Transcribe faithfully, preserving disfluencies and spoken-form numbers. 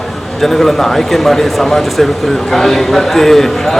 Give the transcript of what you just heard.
ಜನಗಳನ್ನು ಆಯ್ಕೆ ಮಾಡಿ, ಸಮಾಜ ಸೇವಕರು ಇರ್ಬೋದು, ವೃತ್ತಿ.